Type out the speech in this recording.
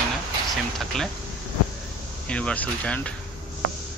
Same থাকলে universal joint.